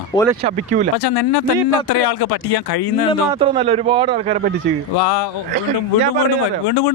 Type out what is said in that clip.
ഓലെ ശപിക്കൂല. പക്ഷെ നിന്നെ തന്നെ എത്ര ആൾക്ക് പറ്റിക്കാൻ കഴിയുന്നത്? മാത്രമല്ല, ഒരുപാട് ആൾക്കാരെ പറ്റിച്ച്. വീണ്ടും വീണ്ടും വീണ്ടും വീണ്ടും.